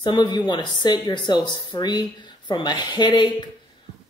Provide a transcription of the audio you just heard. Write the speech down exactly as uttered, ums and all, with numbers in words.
Some of you want to set yourselves free from a headache.